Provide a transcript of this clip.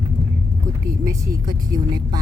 กุฏิแม่ชีก็จะอยู่ในป่า